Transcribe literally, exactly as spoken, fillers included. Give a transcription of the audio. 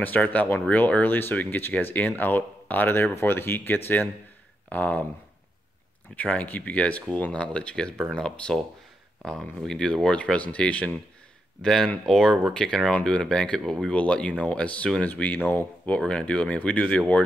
Gonna start that one real early so we can get you guys in, out, out of there before the heat gets in. Um, try and keep you guys cool and not let you guys burn up. So um, we can do the awards presentation then, or we're kicking around doing a banquet, but we will let you know as soon as we know what we're gonna do. I mean, if we do the awards